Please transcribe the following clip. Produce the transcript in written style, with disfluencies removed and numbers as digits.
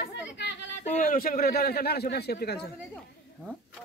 Safety कान्छ।